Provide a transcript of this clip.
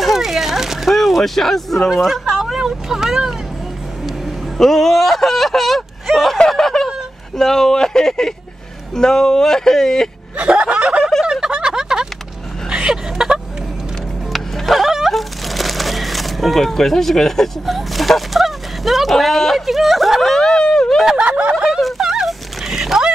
哎呀！哎呦，我吓死了我！打过来，我跑不了了。 No way! No way! 我滚下去，滚下去！那么滚眼睛了！哎。